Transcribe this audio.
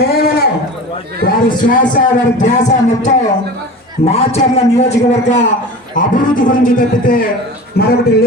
కేవలం వారి శ్వాస, వారి ధ్యాస మొత్తం మాచర్ల నియోజకవర్గ అభివృద్ధి గురించి తప్పితే మరొకటి.